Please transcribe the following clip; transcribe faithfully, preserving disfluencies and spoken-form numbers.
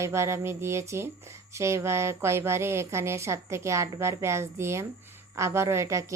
কয়বার আমি দিয়েছি সেই কয়বারে এখানে সাত থেকে আটবার পেঁয়াজ দিয়ে আবারও এটাকে।